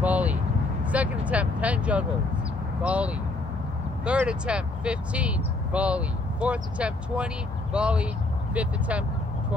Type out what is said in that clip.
Volley. Second attempt, 10 juggles, volley. Third attempt, 15, volley. Fourth attempt, 20, volley. Fifth attempt,